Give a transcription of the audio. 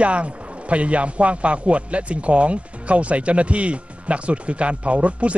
ยาง พยายามขว้างปาขวดและสิ่งของเข้าใส่เจ้าหน้าที่ หนักสุดคือการเผารถผู้